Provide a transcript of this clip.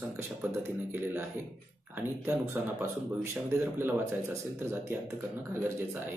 कशा पद्धतीने केलेलं आहे आणि त्या नुकसानापासून भविष्यामध्ये जर आपल्याला वाचायचं असेल तर जाती अंत करणं का गरजेचं आहे.